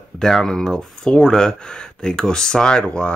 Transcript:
Down in Florida, they go sidewise.